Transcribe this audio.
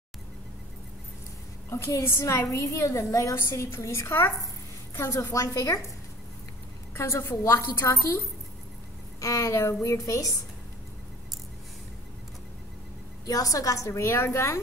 Okay, this is my review of the Lego City Police Car. Comes with one figure. Comes with a walkie-talkie and a weird face. You also got the radar gun.